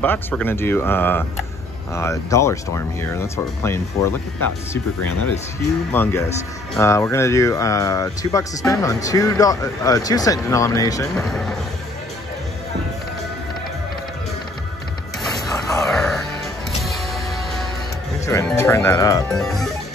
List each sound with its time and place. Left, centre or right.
0.0 s speech: centre
4.1 s speech: left
5.9 s speech: centre
15.2 s music: centre